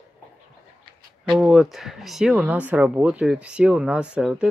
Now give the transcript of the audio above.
Вот, все у нас работают, все у нас. Вот.